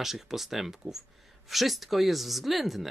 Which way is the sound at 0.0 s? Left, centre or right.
Centre.